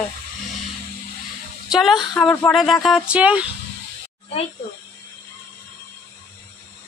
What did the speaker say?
চলো আবার পরে দেখা হচ্ছে। এই তো।